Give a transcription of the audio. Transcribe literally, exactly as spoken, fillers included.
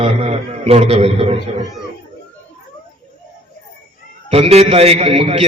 ನೋಡ್ಕೋಬೇಕು. ತಂದೆ ತಾಯಿ ಮುಖ್ಯ.